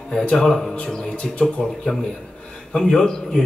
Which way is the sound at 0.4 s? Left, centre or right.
Centre.